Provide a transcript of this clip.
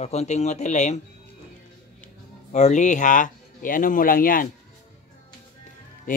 Or konting matalim or liha, iano mo lang yan.